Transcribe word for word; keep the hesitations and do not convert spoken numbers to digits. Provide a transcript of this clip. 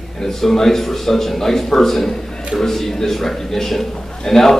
And it's so nice for such a nice person to receive this recognition. And now.